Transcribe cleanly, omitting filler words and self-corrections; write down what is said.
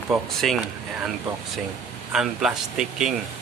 Unboxing, unplasticking.